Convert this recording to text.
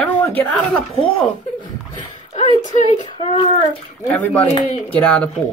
Everyone, get out of the pool. I take her with me. Everybody, get out of the pool.